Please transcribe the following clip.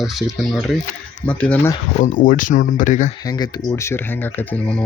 ಸಿಗ್ತೀನಿ ನೋಡ್ರಿ. ಮತ್ತು ಇದನ್ನು ಒಂದು ಓಡಿಸಿ ನೋಡಿ ಬರ್ರಿ ಈಗ ಹೆಂಗೈತಿ, ಓಡಿಸಿದ್ರೆ ಹೆಂಗೆ ಆಕೈತಿ ನೋಡೋಣ.